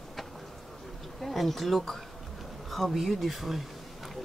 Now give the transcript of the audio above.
And look how beautiful.